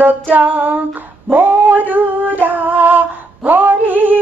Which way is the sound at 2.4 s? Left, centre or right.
Right.